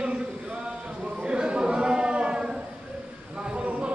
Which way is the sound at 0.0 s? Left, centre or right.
Right.